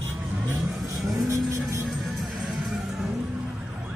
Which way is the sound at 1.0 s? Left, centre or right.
Centre.